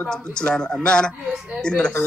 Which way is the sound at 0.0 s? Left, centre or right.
Centre.